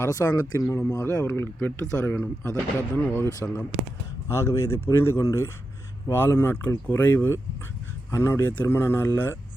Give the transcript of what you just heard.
அரசாங்கத்தின் மூலமாக அவர்களுக்கு பெற்றுத்தர வேண்டும். அதற்காகத்தான் ஓவியர் சங்கம். ஆகவே இதை புரிந்து கொண்டு வாழும் நாட்கள் குறைவு. அண்ணனுடைய திருமண நாளில்.